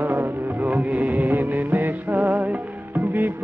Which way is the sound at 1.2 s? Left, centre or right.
Right.